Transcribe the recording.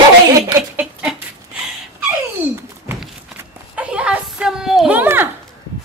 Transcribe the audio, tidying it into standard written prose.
Hey! Ɛyɛ asɛm o. Mama!